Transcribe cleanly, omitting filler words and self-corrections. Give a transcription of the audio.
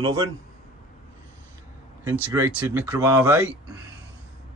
Oven, integrated microwave.